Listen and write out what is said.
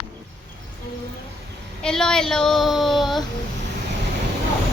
Hello, hello.